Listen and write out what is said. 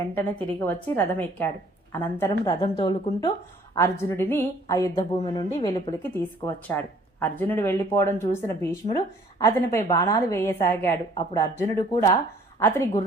వెంటనే తిరిగి వచ్చి రథం ఎక్కాడు. అనంతరం రథం తోలుకుంటూ అర్జునుడిని ఆ యుద్ధ భూమి నుండి వెలుపలికి తీసుకువచ్చాడు. అర్జునుడు వెళ్ళిపోవడం చూసిన భీష్ముడు అతనిపై బాణాలు వేయసాగాడు. అప్పుడు అర్జునుడు కూడా అతని